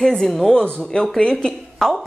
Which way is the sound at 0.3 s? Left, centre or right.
Centre.